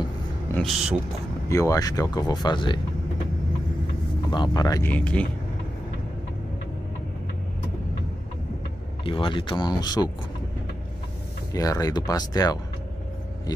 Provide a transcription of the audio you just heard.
Um suco, e eu acho que é o que eu vou fazer. Vou dar uma paradinha aqui. E vou ali tomar um suco. E é rei do pastel. E